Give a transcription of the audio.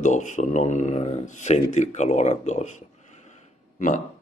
Addosso, non senti il calore addosso, ma.